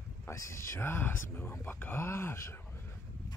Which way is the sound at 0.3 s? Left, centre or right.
Left.